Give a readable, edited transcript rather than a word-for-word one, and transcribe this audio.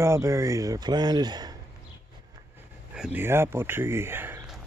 Strawberries are planted and the apple tree.